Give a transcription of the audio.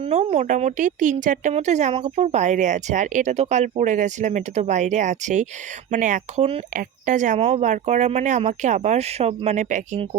মোটামুটি 3-4টে মতো জামা কাপড় বাইরে আছে। আর এটা তো কাল পরে গেছিলাম, এটা তো বাইরে আছেই। মানে এখন একটা জামাও বার করা মানে আমাকে আবার সব মানে প্যাকিং।